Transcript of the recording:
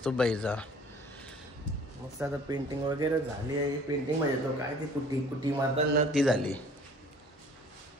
तो बाईचा मस्त आता पेंटिंग वगैरे झाली आहे. पेंटिंग म्हणजे तो काय ती कुटी कुटी मारतात ना, ती झाली.